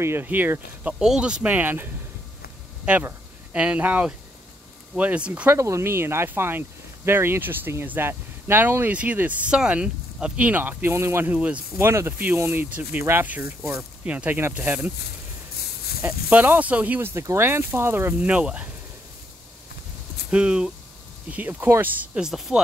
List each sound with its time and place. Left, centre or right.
0.0 s speech: right
0.9 s speech: centre
5.5 s speech: right
11.3 s speech: centre
11.8 s speech: right
12.1 s speech: right
16.3 s speech: centre
17.1 s speech: right
17.4 s speech: right
18.2 s speech: centre
20.2 s speech: centre
21.3 s speech: right
22.1 s speech: centre